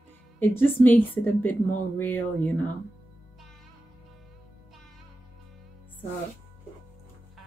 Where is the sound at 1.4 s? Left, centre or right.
Left.